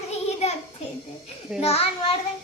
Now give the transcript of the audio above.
ಇದಾಗ್ತಿದೆ. ನಾನ್ ಮಾಡ್ದಂಗೆ.